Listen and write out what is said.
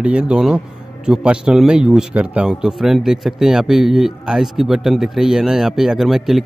है दोनों जो पर्सनल में यूज करता हूँ। तो फ्रेंड देख सकते हैं यहाँ पे ये आइस की बटन दिख रही है ना, यहाँ पे अगर मैं क्लिक